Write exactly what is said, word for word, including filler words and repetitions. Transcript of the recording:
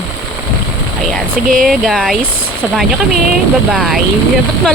Ayan, sige guys, samahan nyo kami. Bye-bye. Dapat.